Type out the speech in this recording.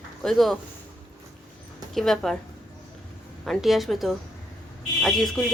কই গো, কি ব্যাপার? আন্টি আসবে তো আজ স্কুল।